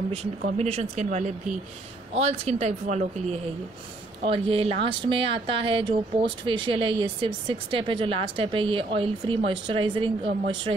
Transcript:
Combination skin वाले भी, all skin type वालों के लिए है ये। और ये लास्ट में आता है जो पोस्ट फेशियल है, ये सिर्फ 6 स्टेप है। जो लास्ट स्टेप है ये oil free moisturising.